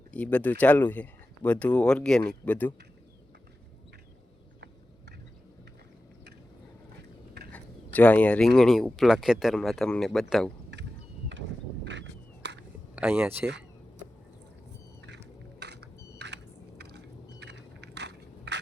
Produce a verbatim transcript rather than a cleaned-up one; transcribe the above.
એ બધું ચાલુ છે, બધું ઓર્ગેનિક બધું. જો અહીંયા રીંગણી ઉપલા ખેતરમાં તમને બતાવું, અહીંયા છે.